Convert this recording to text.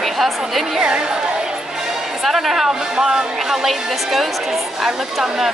We hustled in here because I don't know how late this goes, because I looked on the